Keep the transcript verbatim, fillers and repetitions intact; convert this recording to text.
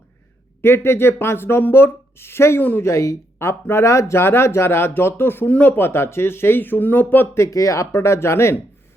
টেটে যে পাঁচ নম্বর, সেই অনুযায়ী আপনারা যারা যারা যত শূন্যপদ আছে সেই শূন্যপদ থেকে আপনারা জানেন।